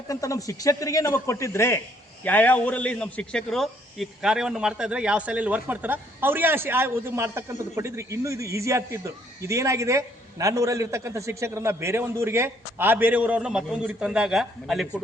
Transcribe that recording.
ನಮ್ಮ ಶಿಕ್ಷಕರಿಗೆ ನಮಗೆ ಕೊಟ್ಟಿದ್ರೆ, ಯಾವ ಊರಲ್ಲಿ ನಮ್ಮ ಶಿಕ್ಷಕರು ಈ ಕಾರ್ಯವನ್ನು ಮಾಡ್ತಾ ಇದ್ರೆ, ಯಾವ ಶಾಲೆಯಲ್ಲಿ ವರ್ಕ್ ಮಾಡ್ತಾರೆ, ಅವರಿಗೆ ಇದು ಮಾಡ್ತಕ್ಕಂಥದ್ದು ಕೊಟ್ಟಿದ್ರೆ ಇನ್ನೂ ಇದು ಈಸಿ ಆಗ್ತಿತ್ತು. ಇದೇನಾಗಿದೆ, ನನ್ನ ಊರಲ್ಲಿ ಇರ್ತಕ್ಕಂಥ ಶಿಕ್ಷಕರನ್ನ ಬೇರೆ ಒಂದು ಊರಿಗೆ, ಆ ಬೇರೆ ಊರವ್ರನ್ನ ಮತ್ತೊಂದು ಊರಿಗೆ ತಂದಾಗ ಅಲ್ಲಿ.